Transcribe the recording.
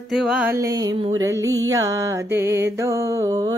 वाले मुरलिया दे दो।